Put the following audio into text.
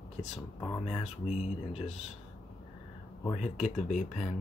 Get some bomb ass weed and just, or get the vape pen.